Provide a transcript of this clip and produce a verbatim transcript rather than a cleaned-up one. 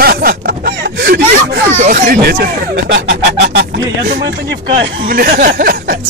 Охренеть. Не, я думаю, это не в кайф. Блядь.